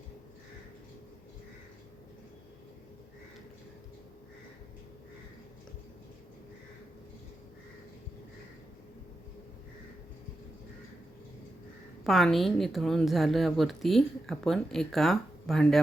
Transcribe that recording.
पाणी निथळून झाल्यावरती आपण एका भांड्या.